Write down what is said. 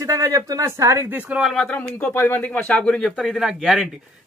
ఖచ్చితంగా చెప్తున్నా, శారీకి తీసుకున్న వాళ్ళు మాత్రం ఇంకో 10 మందికి మా షాప్ గురించి చెప్తారు, ఇది నాకు గ్యారంటీ.